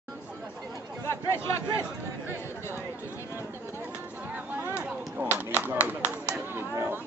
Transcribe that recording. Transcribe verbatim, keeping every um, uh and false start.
You got Chris, you got Chris. Come on, Nico. Fucking hell.